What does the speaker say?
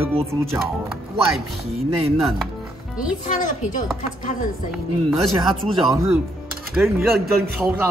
锅猪脚外皮内嫩，你一擦那个皮就有咔嚓咔嚓的声音。嗯，而且它猪脚是给你认真抽到。